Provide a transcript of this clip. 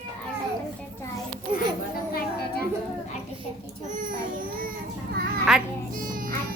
8 45, 8 48, 8 7 56. आठ. 8.